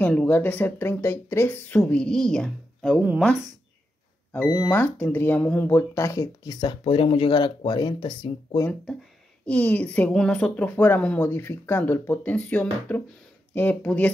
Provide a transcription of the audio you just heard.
En lugar de ser 33, subiría aún más. Aún más tendríamos un voltaje, quizás podríamos llegar a 40, 50. Y según nosotros fuéramos modificando el potenciómetro, pudiese